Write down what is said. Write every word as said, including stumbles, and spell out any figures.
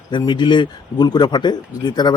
দেন মিডিলে গুল করে ফাটে। যদি তেরা।